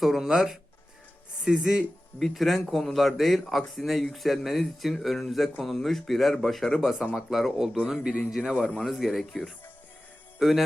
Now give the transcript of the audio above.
Sorunlar sizi bitiren konular değil, aksine yükselmeniz için önünüze konulmuş birer başarı basamakları olduğunun bilincine varmanız gerekiyor. Önemli.